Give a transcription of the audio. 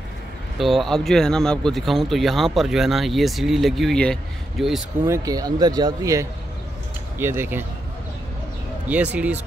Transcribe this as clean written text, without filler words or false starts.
तो अब जो है ना मैं आपको दिखाऊं तो यहाँ पर जो है ना ये सीढ़ी लगी हुई है जो इस कुएं के अंदर जाती है। ये देखें, ये सीढ़ी इस।